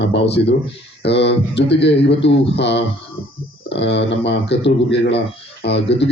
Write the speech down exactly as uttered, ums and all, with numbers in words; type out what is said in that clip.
ಭಾವಿಸಿದ್ರು. ಆ, ಜೊತೆಗೆ ಇವತ್ತು ಆ, ಆ, ನಮ್ಮ ಕರ್ತೃ ಗುರುಗಳ ಗದ್ದುಗೆ.